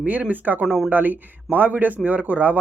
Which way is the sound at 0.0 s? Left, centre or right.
Right.